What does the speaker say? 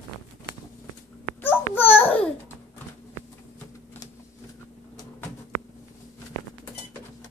Google.